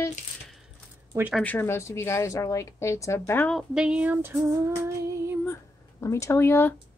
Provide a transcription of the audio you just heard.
Which I'm sure most of you guys are like, it's about damn time. Let me tell you.